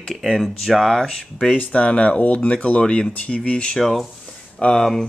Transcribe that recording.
And Josh, based on an old Nickelodeon TV show.